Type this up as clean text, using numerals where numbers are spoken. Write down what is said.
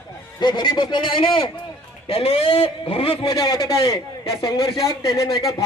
जे घरी बसलेले आहे ना, त्याले घरूनच मजा वाटत आहे. या संघर्षात त्याने नाही का.